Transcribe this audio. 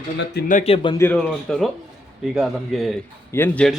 ಇದನ್ನ ತಿನ್ನಕ್ಕೆ ಬಂದಿರೋರು ಅಂತವ್ರು ಈಗ ನಮಗೆ ಏನು ಜಡ್ಜ್.